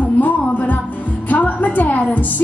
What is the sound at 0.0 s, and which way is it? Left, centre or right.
Music, left.